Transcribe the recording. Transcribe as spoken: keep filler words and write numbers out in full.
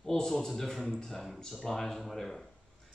All sorts of different um, suppliers and whatever.